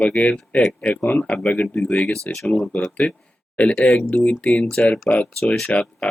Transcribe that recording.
ভাগের 1, এখন 8 ভাগের 2 হয়ে গেছে সমহর করাতে। তাহলে 1 2 3 4 5 6 7।